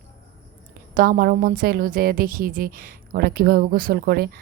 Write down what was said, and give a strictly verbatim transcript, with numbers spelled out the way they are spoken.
তো আমারও মন চাইলো যে দেখি যে ওরা কীভাবে গোসল করে।